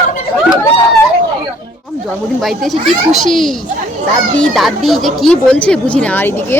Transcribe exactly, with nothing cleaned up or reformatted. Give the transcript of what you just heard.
জন্মদিন বাড়িতে এসে কি খুশি, দাদি দাদি যে কি বলছে বুঝি না। আর এদিকে।